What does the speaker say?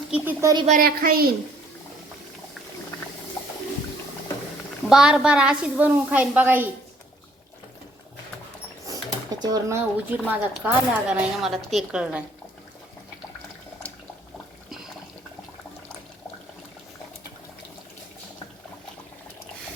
कितीतरी बऱ्या खाईन, बार बार अशीच बनवून खाईन बघा ही. त्याच्यावरनं उजीड माझा का लागा नाही ना, मला ते कळणार.